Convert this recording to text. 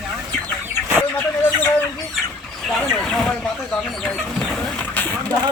মাথায় যাবে না ভাই।